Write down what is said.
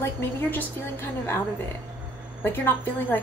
Like maybe you're just feeling kind of out of it. Like you're not feeling like